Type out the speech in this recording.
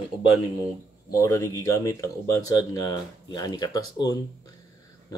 Ang uban nimo mao ra ni gigamit, ang uban sad nga ingani katason.